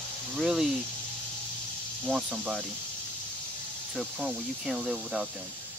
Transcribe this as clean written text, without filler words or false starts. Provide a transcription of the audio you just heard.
Really want somebody to the point where you can't live without them.